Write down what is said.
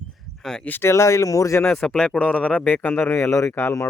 ಹಾಂ, ಇಷ್ಟೆಲ್ಲ ಇಲ್ಲಿ ಮೂರು ಜನ ಸಪ್ಲೈ ಕೊಡೋರು ಅದಾರ. ಬೇಕಂದ್ರೆ ನೀವು ಎಲ್ಲರಿಗೆ ಕಾಲ್.